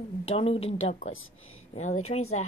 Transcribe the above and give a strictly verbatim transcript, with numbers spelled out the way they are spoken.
Donald and Douglas. Now the trains that